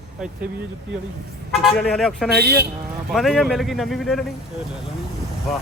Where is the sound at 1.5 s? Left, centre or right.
Centre.